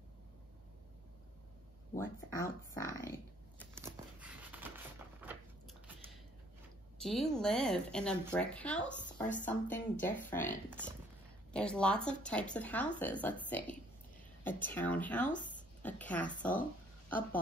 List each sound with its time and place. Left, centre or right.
2.0 s speech: centre
3.7 s a sound: centre
7.0 s a woman's voice: centre
11.5 s a woman's voice: centre
15.2 s speech: left
15.8 s speech: centre